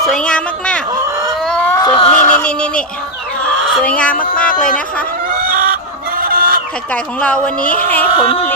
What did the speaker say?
สวยงามมากๆสวยนี่นี่นี่นี่นี่ สวยงามมากๆเลยนะคะ ไข่ไก่ของเราวันนี้ให้ผลผลิต